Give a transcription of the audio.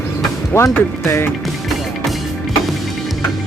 150.